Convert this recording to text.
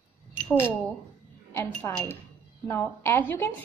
4 and 5. Now as you can